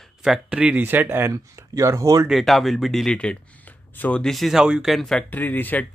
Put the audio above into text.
Factory reset and your whole data will be deleted. So this is how you can factory reset.